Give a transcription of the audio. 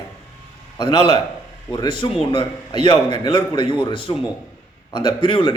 அதனால் ஒரு rest room ஒன்று ஐயா அவங்க நிழற்குடையும் ஒரு ரெஸ்ட் ரூமும் அந்த பிரிவில்.